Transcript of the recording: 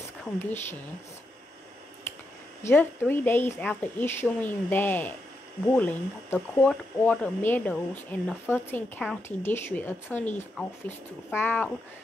Convictions. Just 3 days after issuing that ruling, the court ordered Meadows and the Fulton County District Attorney's Office to file